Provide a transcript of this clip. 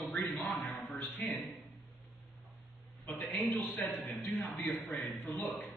Reading on now in verse 10, but the angel said to them, "Do not be afraid, for look,